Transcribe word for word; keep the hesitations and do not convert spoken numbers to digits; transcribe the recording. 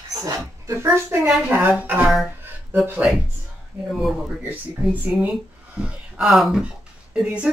So the first thing I have are the plates. I'm gonna move over here so you can see me. Um, these are